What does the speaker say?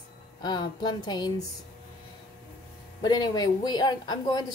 plantains. But anyway, I'm going to